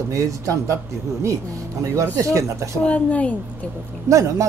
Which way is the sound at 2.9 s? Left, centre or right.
Left.